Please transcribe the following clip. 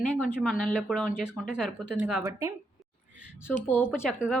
కొంచెం అన్నంలో కూడా ఉంచేసుకుంటే సరిపోతుంది కాబట్టి. సో పోపు చక్కగా.